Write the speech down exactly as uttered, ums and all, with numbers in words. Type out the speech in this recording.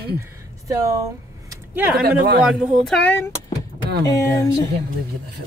So, yeah, I'm gonna vlog the whole time. Oh my and gosh, I can't believe you left it.